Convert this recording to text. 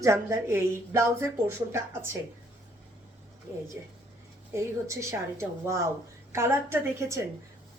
জামদানি এই ব্লাউজের পোর্শনটা আছে। এই যে এই হচ্ছে শাড়িটা। ওয়াও, কালারটা দেখেছেন?